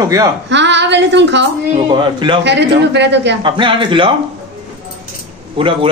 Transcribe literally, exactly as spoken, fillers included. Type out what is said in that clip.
हो गया। हाँ हाँ पहले तुम खाओ। खिलाओ। खैर तुम लोग तो क्या अपने हाथ से खिलाओ पूरा पूरा।